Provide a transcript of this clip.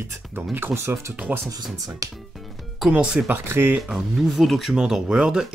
Dans Microsoft 365. Commencez par créer un nouveau document dans Word.